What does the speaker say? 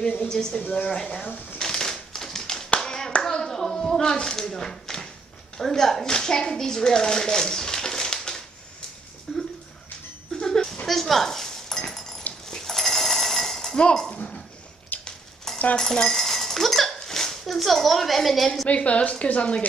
Really just a blur right now. And well done. Nicely done. I'm going to just check if these are real M&M's. This much. More. That's enough. What the? That's a lot of M&M's. Me first, because I'm the